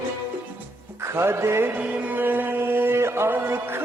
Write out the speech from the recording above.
Kaderimle.